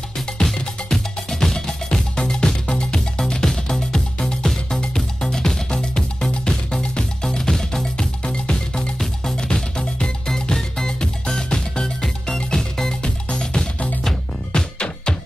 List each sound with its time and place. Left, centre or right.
0.4 s music: centre
13.0 s music: left